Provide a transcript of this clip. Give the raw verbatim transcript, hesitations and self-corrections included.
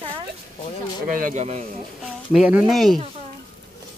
May ano na eh.